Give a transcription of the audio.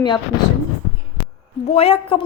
Yapmışım. Bu ayakkabı.